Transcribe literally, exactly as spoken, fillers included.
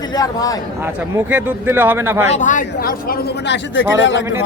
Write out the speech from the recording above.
Clear ভাই। আচ্ছা, মুখে দুধ দিলে হবে না ভাই। ভাই, আর সরজমিনে এসে দেখে নেওয়া লাগবে। সরজমিনে।